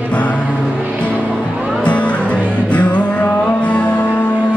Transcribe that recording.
Mine. You're all.